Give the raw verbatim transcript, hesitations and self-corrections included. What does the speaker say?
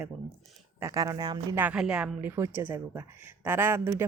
করবো। তার কারণে আমলি না খাইলে আমলি ফচে যাব গা। তারা দুইটা।